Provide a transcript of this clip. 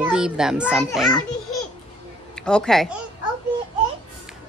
Leave them something. Okay.